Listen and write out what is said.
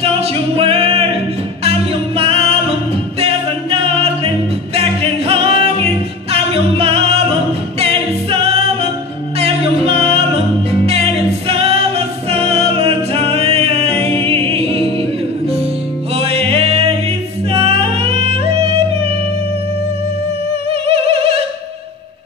Don't you worry, I'm your mama. There's nothing that can harm you. I'm your mama, and it's summer. I'm your mama, and it's summer, summertime. Oh yeah, it's summer.